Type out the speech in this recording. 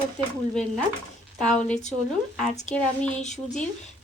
করতে ভুলবেন না। তাহলে চলুন আজকের আমি এই সুজির